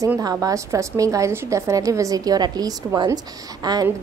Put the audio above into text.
Dhabas. Trust me guys, you should definitely visit here at least once. And